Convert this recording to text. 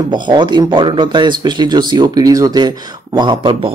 बहुत इंपॉर्टेंट होता है, स्पेशली जो COPDs होते हैं वहां पर बहुत।